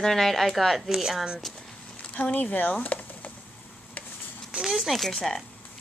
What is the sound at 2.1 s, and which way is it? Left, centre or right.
Speech, left.